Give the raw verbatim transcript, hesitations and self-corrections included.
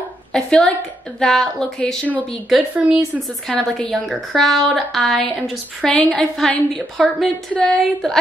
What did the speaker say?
I feel like that location will be good for me since it's kind of like a younger crowd. I am just praying I find the apartment today that